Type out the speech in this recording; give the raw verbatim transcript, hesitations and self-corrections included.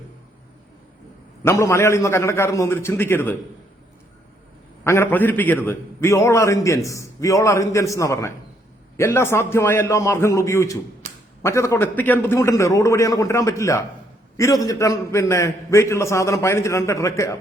നമ്മൾ മലയാളി എന്നോ കന്നഡക്കാരെന്നോ ഒന്നും ചിന്തിക്കരുത്, അങ്ങനെ പ്രചരിപ്പിക്കരുത്. We all are Indians, we all are Indians എന്നാ പറഞ്ഞത്. എല്ലാ സാധ്യമായ എല്ലാ മാർഗങ്ങളും ഉപയോഗിച്ചു. മറ്റേതൊക്കെ അവിടെ എത്തിക്കാൻ ബുദ്ധിമുട്ടുണ്ട്. റോഡ് വഴി അങ്ങനെ കൊണ്ടുവരാൻ പറ്റില്ല. ഇരുപത്തഞ്ച് ടൺ പിന്നെ വെയിറ്റ് ഉള്ള സാധനം പതിനഞ്ച് ടൺ ട്രക്ക്.